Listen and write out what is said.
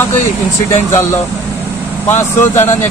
Incident जाल्लो, 5-6 जाणांनी.